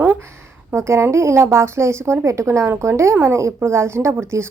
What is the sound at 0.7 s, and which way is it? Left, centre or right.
A woman's voice, right.